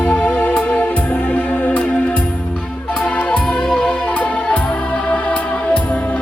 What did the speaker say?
(no speech)